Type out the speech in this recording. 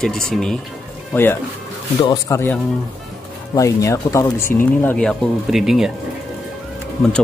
Di sini. Oh ya, untuk Oscar yang lainnya aku taruh di sini. Ini lagi aku breeding ya. Mencoba.